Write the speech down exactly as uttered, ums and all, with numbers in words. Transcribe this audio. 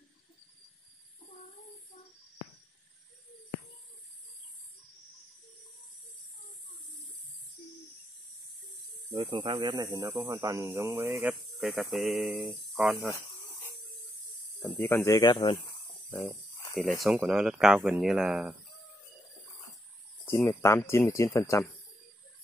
Với phương pháp ghép này thì nó cũng hoàn toàn giống với ghép cây cà phê con thôi, thậm chí còn dễ ghép hơn. Đấy, tỷ lệ sống của nó rất cao, gần như là chín mươi tám chín mươi chín phần trăm.